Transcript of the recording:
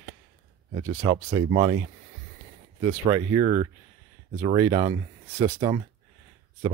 It just helps save money. This right here is a radon system. It's the